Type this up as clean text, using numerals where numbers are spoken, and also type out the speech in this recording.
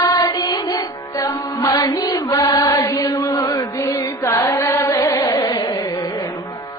நித்தம் மணிவாயில் உறுதி தரவேணும்.